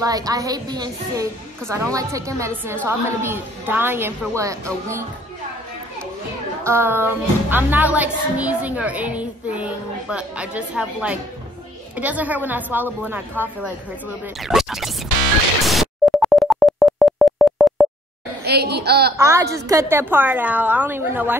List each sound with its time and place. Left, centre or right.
0.0 s a woman's voice: centre
6.6 s a woman's voice: centre
14.4 s speech: centre
15.6 s dial tone: centre
18.4 s a woman's voice: right
19.1 s a woman's voice: centre